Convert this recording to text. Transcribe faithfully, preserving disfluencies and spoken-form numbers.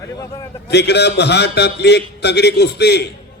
तिकडं महाटातली एक तगडी कुस्ती.